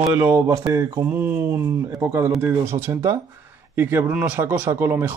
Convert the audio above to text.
Modelo bastante común en época de los 90 y de los 80 y que Bruno Sacco sacó lo mejor.